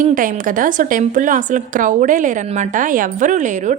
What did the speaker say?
Time కదా, so టెంపుల్లో అసలు క్రౌడే లేరనమాట, ఎవ్వరూ లేరు.